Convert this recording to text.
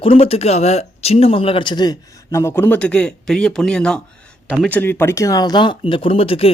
குடும்பத்துக்கு அவ சின்ன மருமகளா கிடச்சது நம்ம குடும்பத்துக்கு பெரிய புண்ணியம்தான். தமிழ்ச்செல்வி படிக்கிறனால தான் இந்த குடும்பத்துக்கு.